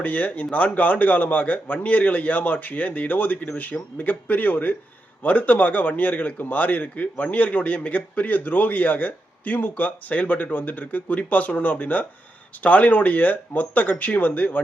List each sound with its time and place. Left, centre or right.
0.0 s speech: left